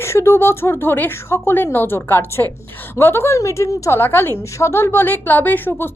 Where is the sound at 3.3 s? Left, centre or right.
Left.